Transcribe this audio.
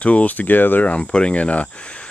Tools together. I'm putting in a